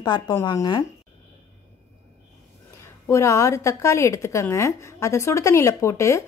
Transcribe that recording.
பார்ப்போம் வாங்க. ஒரு 6 தக்காளி எடுத்துக்கோங்க. அதை சுடு தண்ணியில் போட்டு